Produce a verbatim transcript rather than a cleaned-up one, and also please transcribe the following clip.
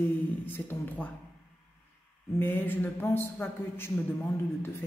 C'est ton droit. Mais je ne pense pas que tu me demandes de te faire.